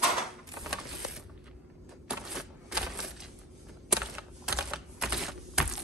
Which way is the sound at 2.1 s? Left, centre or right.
Centre.